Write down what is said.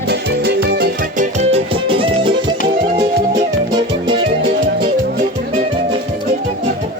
(no speech)